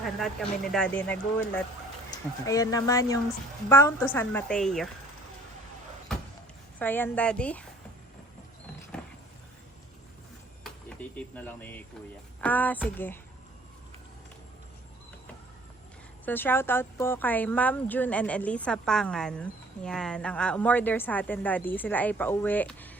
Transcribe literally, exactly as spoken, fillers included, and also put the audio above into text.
Lahat kami ni Daddy nagulat. Ayan naman yung bound to San Mateo. So, ayan, Daddy. Ititip na lang ni Kuya. Ah, sige. So, shout out po kay Ma'am June and Elisa Pangan. Yan, ang uh, umorder sa atin, Daddy. Sila ay pauwi.